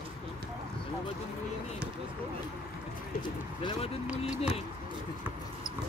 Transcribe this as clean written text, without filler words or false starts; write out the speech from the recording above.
Dalawa dun muli na eh. Dalawa dun muli na eh.